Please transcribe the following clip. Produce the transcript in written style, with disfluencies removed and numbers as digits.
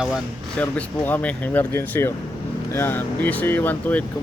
Service po kami, emergency oh. Ayan, BC 128.